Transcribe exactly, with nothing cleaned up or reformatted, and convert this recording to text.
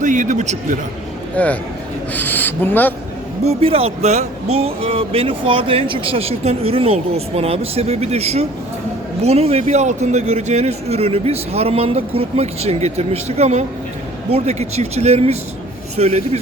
yedi buçuk lira. Evet. Bunlar? Bu bir altta, bu e, beni fuarda en çok şaşırtan ürün oldu Osman abi. Sebebi de şu, bunu ve bir altında göreceğiniz ürünü biz harmanda kurutmak için getirmiştik ama buradaki çiftçilerimiz söyledi. Biz